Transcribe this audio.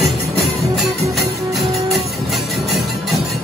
(no speech)